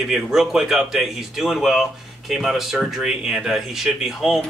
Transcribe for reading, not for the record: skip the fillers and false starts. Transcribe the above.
Give you a real quick update. He's doing well, came out of surgery, and he should be home.